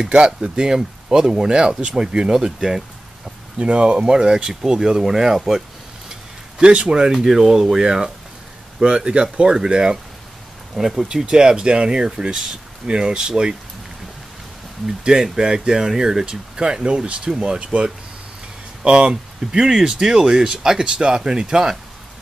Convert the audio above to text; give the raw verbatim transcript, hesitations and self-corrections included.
Got the damn other one out. This might be another dent. You know, I might have actually pulled the other one out, but this one I didn't get all the way out, but I got part of it out. And I put two tabs down here for this, you know, slight dent back down here that you can't notice too much. But um, the beauty of this deal is I could stop any time.